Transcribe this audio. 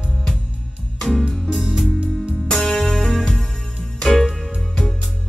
(no speech)